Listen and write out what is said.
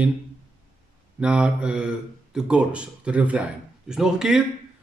In naar de chorus, de refrein. Dus nog een keer.